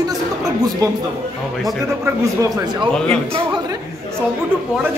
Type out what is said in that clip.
ସହିତ ପୁରା ଗୁଜବମ୍ସ ଦବ। ହଁ ଭାଇ, ମତେ ତ ପୁରା ଗୁଜବମ୍ସ ଆସିଛି। ଆଉ ଭଲ ଲାଗୁଛି। ଇଣ୍ଟରଭାଲରେ ସବୁଠୁ ବଡ଼।